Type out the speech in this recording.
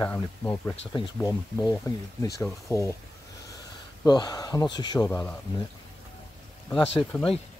Out how many more bricks. I think it's one more. I think it needs to go to 4. But I'm not too sure about that at the minute. But that's it for me.